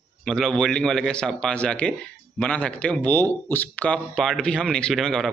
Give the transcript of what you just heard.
मतलब वेल्डिंग वाले के पास जाके बना सकते हैं, वो उसका पार्ट भी हम नेक्स्ट वीडियो में कवर।